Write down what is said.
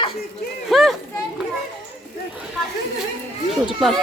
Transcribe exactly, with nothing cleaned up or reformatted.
Heh. Çocuklar.